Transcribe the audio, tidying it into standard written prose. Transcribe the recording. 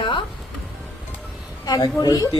এক ভরি।